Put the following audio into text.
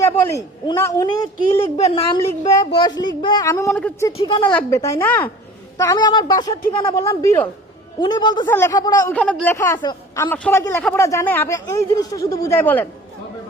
বলি উনি কি লিখবে, নাম লিখবে, বয়স লিখবে, আমি মনে করছি ঠিকানা লাগবে, তাই না? তো আমি আমার বাসার ঠিকানা বললাম বিরল। উনি বলতেছে লেখাপড়া ওইখানে লেখা আছে, আমার সবাইকে লেখাপড়া জানে, আপনি এই জিনিসটা শুধু বুঝাই বলেন।